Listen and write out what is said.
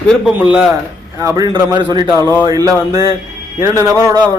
விருப்பம் இல்லை அப்படின்ற மாதிரி சொல்லிட்டாலோ, இல்லை வந்து இரண்டு நபரோட.